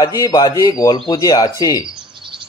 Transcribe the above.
বাজে বাজে গল্প যে আছে।